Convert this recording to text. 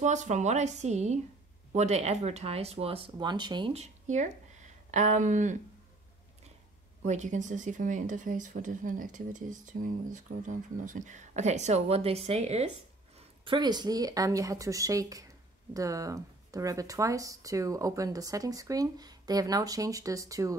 Was, from what I see, what they advertised was one change here. Wait, you can still see from your interface for different activities, streaming with scroll down from the screen. Okay, so what they say is, previously you had to shake the Wrabbit twice to open the settings screen. They have now changed this to